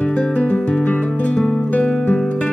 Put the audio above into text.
(no speech)